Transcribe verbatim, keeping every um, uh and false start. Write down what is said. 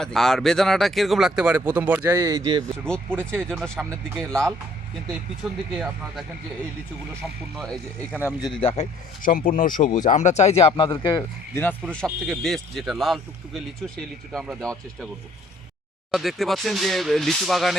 আর বেদানাটা কিরকম লাগতে পারে প্রথম পর্যায়ে? এই যে রোদ পড়েছে এই জন্য সামনের দিকে লাল, কিন্তু এই পিছন দিকে আপনারা দেখেন যে এই লিচুগুলো সম্পূর্ণ, এই যে এখানে আমি যদি দেখাই, সম্পূর্ণ সবুজ। আমরা চাই যে আপনাদেরকে দিনাজপুরের সব থেকে বেস্ট যেটা লাল টুকটুকে লিচু, সেই লিচুটা আমরা দেওয়ার চেষ্টা করব। দেখতে পাচ্ছেন যে লিচু বাগানে।